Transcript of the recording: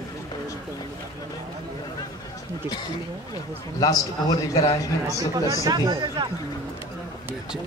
Last over लेकर आए हैं इस वक्त सतीश।